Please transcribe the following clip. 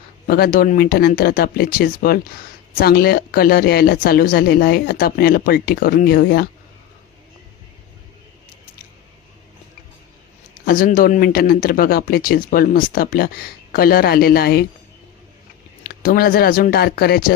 बघा, 2 मिनटानंतर आता आपले चीज बॉल चांगले कलर यायला चालू झालेला आहे. आता आपण याला पलटी करून घेऊया. अजून 2 मिनटानंतर बघा, आपले चीज बॉल मस्त आपला कलर आलेला आहे. तुम्हाला जर अजून डार्क करायचे